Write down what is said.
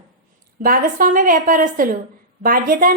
భాగస్వామ్య వ్యాపారస్తులు బాధ్యత.